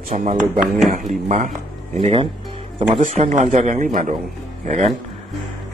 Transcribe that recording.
Sama lubangnya 5, ini kan otomatis kan lancar yang 5 dong, ya kan?